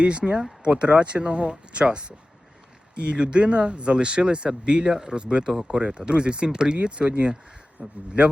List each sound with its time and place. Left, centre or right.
0.0 s speech: right